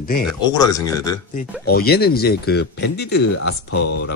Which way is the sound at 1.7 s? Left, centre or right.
Left.